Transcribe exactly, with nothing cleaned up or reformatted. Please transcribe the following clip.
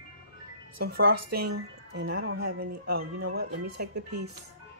Some frosting, and I don't have any. Oh, you know what? Let me take the piece.